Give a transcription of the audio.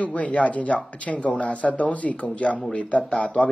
ခွင့်ရခြင်းကြောင့် အချိန်ကုန်တာ 73စီကုန်ကျမှုတွေသက်သာသွား။